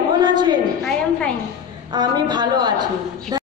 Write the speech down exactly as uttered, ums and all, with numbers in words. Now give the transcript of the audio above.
কেমন আছেন? I am fine. আমি ভালো আছি।